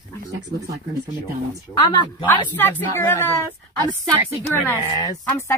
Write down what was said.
Sex looks like Grimace from McDonald's. I'm a sexy Grimace. I'm sexy Grimace. I'm sexy.